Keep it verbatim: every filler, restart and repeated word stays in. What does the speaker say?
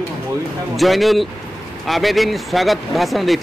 ଜୈନୁଲ ଆବେଦିନ ସ୍ୱାଗତ ଭାଷଣ ଦେଇଥିଲେ।